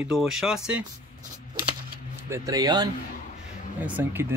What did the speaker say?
26, pe 3 ani. Să închidem.